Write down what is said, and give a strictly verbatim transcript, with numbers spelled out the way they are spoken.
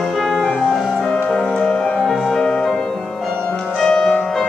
(no speech)